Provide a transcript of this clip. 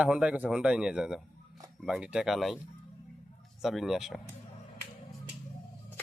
Hyundai গেছে, Hyundai নিয়ে যাও, যাও। বাংটি টাকা নাই, চাবি নিয়ে আসো।